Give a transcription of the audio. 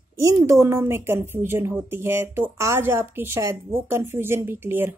इन दोनों में कंफ्यूजन होती है। तो आज आपकी शायद वो कंफ्यूजन भी क्लियर।